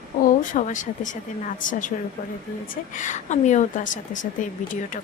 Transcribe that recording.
ও সবার সাথে সাথে নাচা শুরু করে দিয়েছে, আমিও তার সাথে সাথে এই ভিডিওটা।